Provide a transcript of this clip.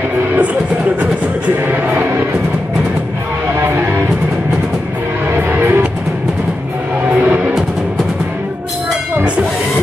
Let's go down to Chris Ritchie.